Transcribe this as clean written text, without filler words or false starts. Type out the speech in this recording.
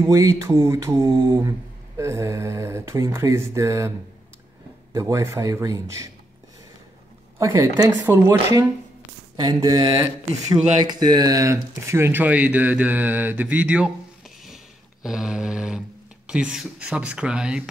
Way to increase the Wi-Fi range. Okay, thanks for watching, and if you enjoy the video, please subscribe.